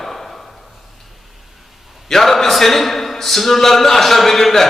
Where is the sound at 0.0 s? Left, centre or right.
Centre.